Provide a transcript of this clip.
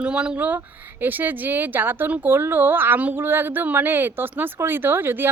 হনুমানগুলো এসে যে জ্বালাতন করলো, আমগুলো একদম মানে তছনছ করে দিত যদি।